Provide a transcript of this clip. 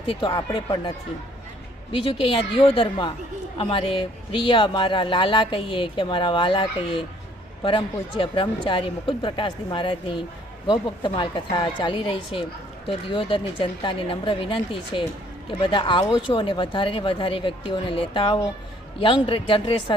તો આપણે પણ નથી. બીજું કે અહીંયા દિયોદરમાં અમારે પ્રિય અમારા લાલા કહીએ કે અમારા વાલા કહીએ, પરમ પૂજ્ય બ્રહ્મચારી મુકુંદ પ્રકાશજી મહારાજની ગૌભક્તમાલ કથા ચાલી રહી છે. તો દિયોદરની જનતાની નમ્ર વિનંતી છે કે બધા આવો છો અને વધારે ને વધારે વ્યક્તિઓને લેતા આવો. Young generation.